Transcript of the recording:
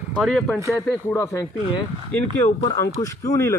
और ये पंचायतें कूड़ा फेंकती हैं, इनके ऊपर अंकुश क्यों नहीं लगा?